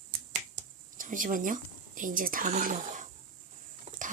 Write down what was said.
잠시만요. 네, 이제 담으려고요.